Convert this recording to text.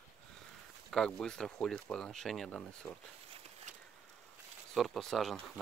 Как быстро входит в плодоношение данный сорт. Сорт посажен.